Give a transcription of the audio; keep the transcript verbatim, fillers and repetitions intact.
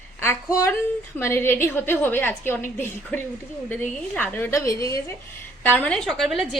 এখন মানে রেডি হতে হবে। আজকে অনেক দেরি করে উঠেছি, উঠে দেখি সাড়ে নটা বেজে গেছে। তার মানে সকালবেলা যে।